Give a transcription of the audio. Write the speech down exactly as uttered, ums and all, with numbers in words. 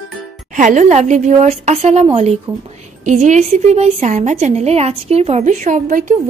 Hello lovely viewers, আসসালামু আলাইকুম। Easy recipe by Saima চ্যানেলের আজকের পর্বে সবাইকে।